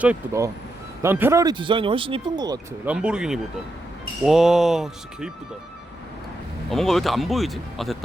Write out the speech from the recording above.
진짜 이쁘다. 난 페라리 디자인이 훨씬 이쁜 것 같아, 람보르기니보다. 와, 진짜 개 이쁘다. 뭔가 왜 이렇게 안 보이지? 아, 됐다.